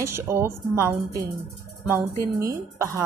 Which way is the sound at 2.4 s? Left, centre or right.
Centre.